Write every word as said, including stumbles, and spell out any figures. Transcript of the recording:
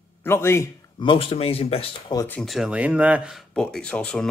Not the most amazing, best quality internally in there, but it's also not.